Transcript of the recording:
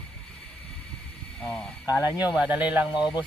Oh, kala nyo madali lang maubos.